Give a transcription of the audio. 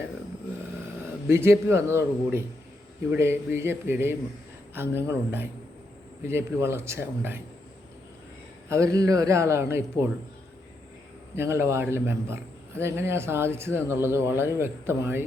BJP വന്നതോടുകൂടി ഇവിടെ BJPയുടെയും അംഗങ്ങളുണ്ടായി, BJP വളർച്ച ഉണ്ടായി. അവരിൽ ഒരാളാണ് ഇപ്പോൾ ഞങ്ങളുടെ വാർഡിലെ മെമ്പർ. അതെങ്ങനെയാണ് സാധിച്ചത് എന്നുള്ളത് വളരെ വ്യക്തമായി.